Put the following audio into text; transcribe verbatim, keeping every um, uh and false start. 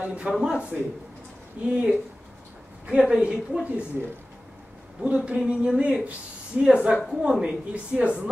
Информации, и к этой гипотезе будут применены все законы и все знания.